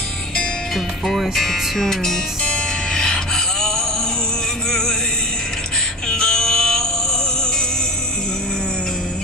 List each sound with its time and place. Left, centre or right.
0.7 s speech: centre
2.4 s music: centre
6.0 s music: centre